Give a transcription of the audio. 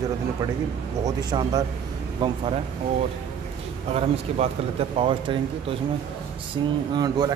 ज़रूरत नहीं पड़ेगी। बहुत ही शानदार बम्पर है। और अगर हम इसकी बात कर लेते हैं पावर स्टीयरिंग की, तो इसमें डुअल।